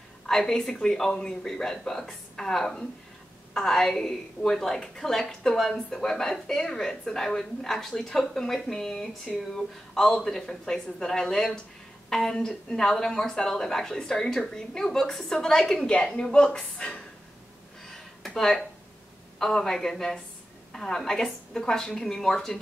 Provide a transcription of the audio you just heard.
I basically only reread books. I would like collect the ones that were my favorites, and I would actually tote them with me to all of the different places that I lived. And now that I'm more settled, I'm actually starting to read new books so that I can get new books. But oh my goodness. I guess the question can be morphed into